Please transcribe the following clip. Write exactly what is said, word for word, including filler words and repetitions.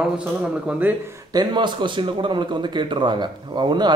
சொல்ல நம்மளுக்கு வந்து டென் மார்க்ஸ் கொஸ்டினில் கூட நம்மளுக்கு வந்து கேட்டுடுறாங்க. ஒன்று.